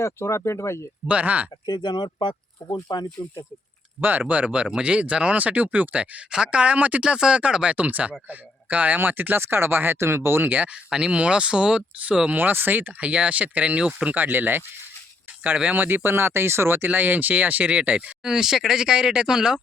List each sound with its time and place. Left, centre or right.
0.0 s speech: left
1.0 s speech: right
2.6 s speech: left
4.0 s speech: right
7.0 s a man's voice: centre; by 10.5 s right
10.5 s speech: right
10.8 s speech: centre
12.4 s speech: right
14.2 s speech: right
15.7 s speech: right
16.0 s speech: right
16.9 s speech: right
18.3 s speech: centre